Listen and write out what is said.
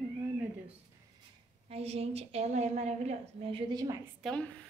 Ai, meu Deus. Ai, gente, ela é maravilhosa, me ajuda demais. Então,